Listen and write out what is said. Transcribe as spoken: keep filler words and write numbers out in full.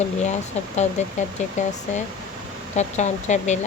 লিয়া সবটাও দেখে ঠিক আছে। এটা টার্ন টেবিল।